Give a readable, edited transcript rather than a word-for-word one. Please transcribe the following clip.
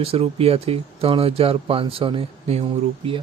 રૂપિયાથી 3590 રૂપિયા.